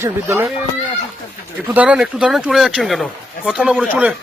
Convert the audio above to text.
বিদ্যালয় একটু দাঁড়ান, একটু দাঁড়ান, চলে যাচ্ছেন কেন? কথা না বলে চলে।